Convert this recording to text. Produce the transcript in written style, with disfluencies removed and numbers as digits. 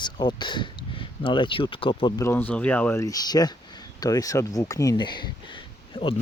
Od no leciutko podbrązowiałe liście, to jest od włókniny. Od